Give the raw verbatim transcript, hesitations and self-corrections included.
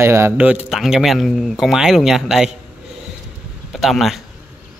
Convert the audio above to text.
Đây là đưa tặng cho mấy anh con máy luôn nha. Đây, tông nè.